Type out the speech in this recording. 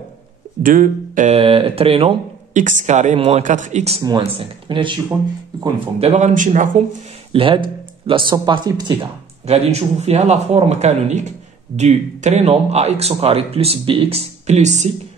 de trinôme x carré moins 4 x moins 5. نتمنى هادشي يكون مفهوم. دابا غنمشي معكم لهاد la sous-partie petit a، غادي نشوفوا فيها la forme canonique du trinôme a x carré plus b x plus c.